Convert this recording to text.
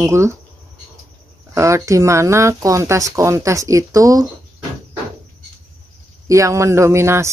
Unggul, di mana kontes-kontes itu yang mendominasi.